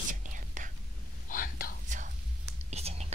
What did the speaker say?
一緒にやった。本当。そう。一緒に。